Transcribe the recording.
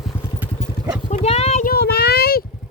คุณยายอยู่ไหม?